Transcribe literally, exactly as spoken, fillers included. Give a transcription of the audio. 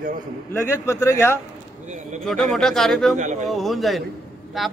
लगेच पत्र घ्या, छोटा मोठा कार्यक्रम होऊन जाईल.